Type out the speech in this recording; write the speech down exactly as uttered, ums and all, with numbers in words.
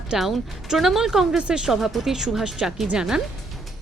Town Trinamool কংগ্রেসের সভাপতি সুভাষ চাকি জানান।